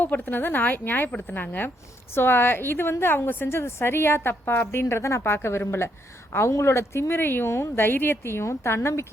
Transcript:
கோவப்படுத்தினதை நியாயப்படுத்தினாங்க. So இது வந்து அவங்க செஞ்சது சரியா தப்பா அப்படின்றத நான் பார்க்க விரும்பலை. அவங்களோட திமிரையும் தைரியத்தையும் தன்னம்பிக்கை.